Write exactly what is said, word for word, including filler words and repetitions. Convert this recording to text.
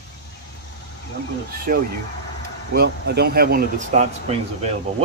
I'm gonna show you. Well, I don't have one of the stock springs available.